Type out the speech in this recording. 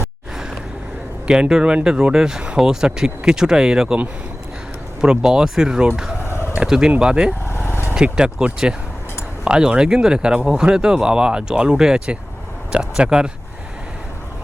ক্যান্টনমেন্টের রোডের অবস্থা ঠিক কিছুটা এরকম, পুরো বাওয়াসির রোড এতদিন বাদে ঠিকঠাক করছে। আজ অনেকদিন ধরে খারাপ, ওখানে তো বাবা জল উঠে আছে, চার চাকার।